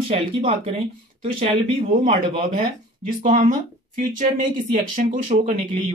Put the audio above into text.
शैल की बात करें तो शैल भी वो मॉडल वर्ब है जिसको हम फ्यूचर में किसी एक्शन को शो करने के लिए।